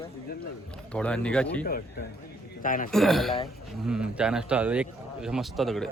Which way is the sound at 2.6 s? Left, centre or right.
Left.